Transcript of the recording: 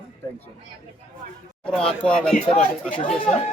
Thanks. Aqua welfare association.